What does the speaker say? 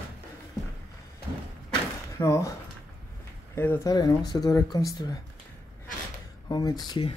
No, je to tady, no, se to rekonstruuje. Homický.